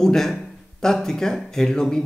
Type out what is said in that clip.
Una táctica es lo mismo.